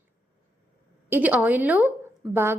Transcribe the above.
ఇది ఆయిల్లో బాగా.